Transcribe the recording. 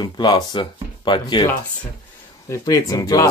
În plus, pachet. În plus. Îi puneți în plus.